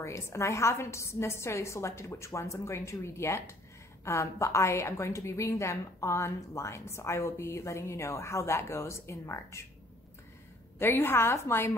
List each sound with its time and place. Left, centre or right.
0.0 s a woman's voice: left
10.8 s a woman's voice: left